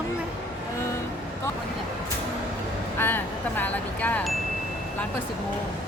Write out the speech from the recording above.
เออ ก็วันนี้แหละ ถ้าจะมาอาราบิก้า ร้านเปิด10 โมง